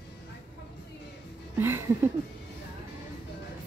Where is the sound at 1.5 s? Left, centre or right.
Centre.